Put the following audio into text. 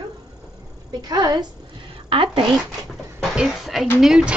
Because I think it's a new